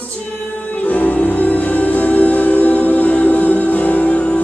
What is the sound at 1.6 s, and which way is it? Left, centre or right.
Music, left.